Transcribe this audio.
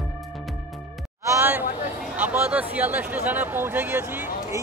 আর আপাতত শিয়ালদা স্টেশনে পৌঁছে গিয়েছি। এই।